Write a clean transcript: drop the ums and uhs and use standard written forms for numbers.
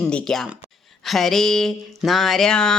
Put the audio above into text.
ചിന്തിക്കാം. ഹരേ നാരായണ.